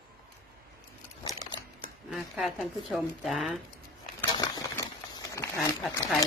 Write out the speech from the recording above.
มาค่ะท่านผู้ชมจ๋า ทานผัดไทย